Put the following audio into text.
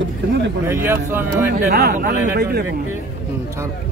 ప్రజాస్వామ్యం అంటే నమ్మకం లేనటువంటి వ్యక్తి.